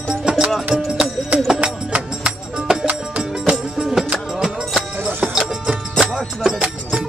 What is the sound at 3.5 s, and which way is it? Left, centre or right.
Music, centre.